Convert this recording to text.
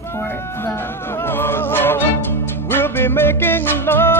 For the win. We'll be making love.